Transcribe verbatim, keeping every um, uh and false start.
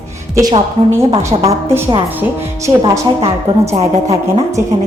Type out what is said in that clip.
যে স্বপ্ন নিয়ে বাসা বাঁধতে সে আসে, সে বাসায় তার কোনো জায়গা থাকে না যেখানে।